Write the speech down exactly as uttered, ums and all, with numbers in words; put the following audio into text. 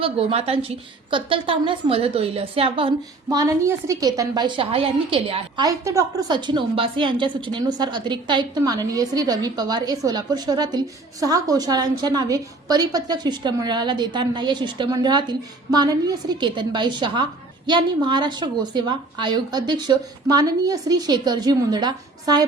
व गोमातांची कत्तल थांबण्यास मदत होईल, असे आवाहन माननीय श्री केतनभाई शहा यांनी केले आहे. आयुक्त डॉक्टर सचिन ओंबासे यांच्या सूचनेनुसार अतिरिक्त आयुक्त माननीय श्री रवी पवार हे सोलापूर शहरातील सहा गोशाळांच्या नावे परिपत्रक शिष्टमंडळाला देताना या शिष्टमंडळातील माननीय श्री केतनभाई शहा यांनी महाराष्ट्र गोसेवा आयोग अध्यक्ष माननीय श्री शेखरजी मुंदडा साहेब.